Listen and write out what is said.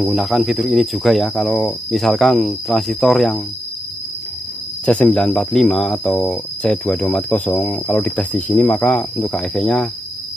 Menggunakan fitur ini juga ya. Kalau misalkan transistor yang C945 atau C2240 kalau dites di sini maka untuk HFE nya